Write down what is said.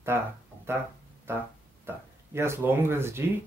Tá, tá, tá, tá. E as longas de.